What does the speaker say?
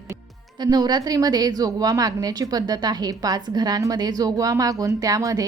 तर नवरात्रीमध्ये जोगवा मागण्याची पद्धत आहे. 5 घरांमध्ये जोगवा मागून त्यामध्ये.